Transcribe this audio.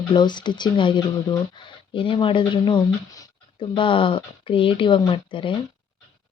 Blouse stitching ಆಗಿರ್ಬೋದು, ಏನೇ ಮಾಡಿದ್ರೂ ತುಂಬ ಕ್ರಿಯೇಟಿವಾಗಿ ಮಾಡ್ತಾರೆ.